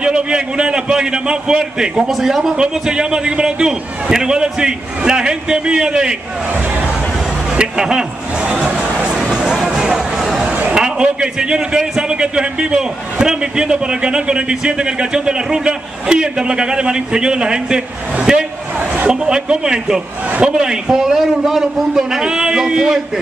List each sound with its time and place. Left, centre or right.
0.0 s a man's voice: centre
7.5 s a man's voice: centre
9.4 s music: centre
10.7 s a man's voice: centre
18.8 s a sound: right
19.2 s a man's voice: centre
20.2 s speech: right
20.5 s a man's voice: centre